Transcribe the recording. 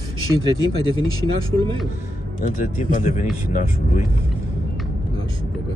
Și între timp ai devenit și nașul meu. Între timp am devenit și nașul lui. Nașul.